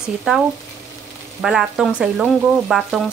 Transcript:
Sitaw, balatong sa Ilonggo, batong.